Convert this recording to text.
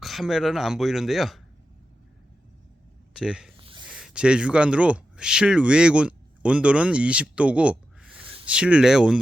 카메라는 안 보이는데요. 제 육안으로 실외 온도는 20도고 실내 온도.